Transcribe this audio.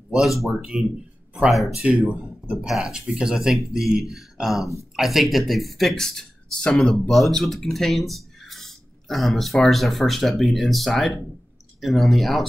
was working prior to the patch, because I think that they fixed some of the bugs with the contains as far as their first step being inside and on the